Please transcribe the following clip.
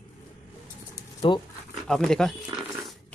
तो आपने देखा।